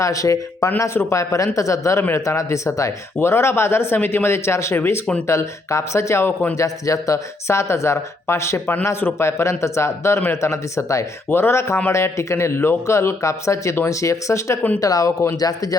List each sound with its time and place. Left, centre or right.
0.0 s speech: left
11.3 s speech: left